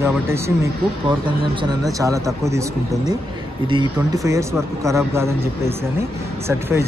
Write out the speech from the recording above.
కాబట్టి మీకు power consumption అనేది చాలా తక్కువ తీసుకుంటుంది. ఇది 25 ఇయర్స్ వరకు ఖరాబ్ కాదని చెప్పేసి అని సర్టిఫై.